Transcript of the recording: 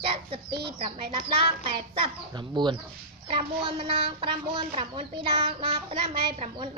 72 8 10ដង80 9 9ម្ដង9 9 2ដង10 8 9។